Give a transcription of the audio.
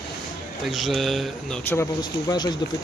Także no, trzeba po prostu uważać, dopytywać.